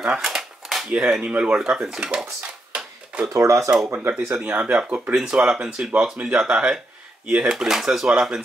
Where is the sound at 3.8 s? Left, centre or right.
Right.